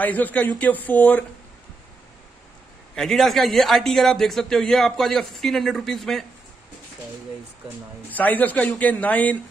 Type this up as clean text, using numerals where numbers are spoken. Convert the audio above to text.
Size उसका UK 4। Adidas का ये आर्टिकल आप देख सकते हो, ये आपको आ जाएगा 1500 रुपीज में। साइज है इसका 9। साइज उसका UK 9।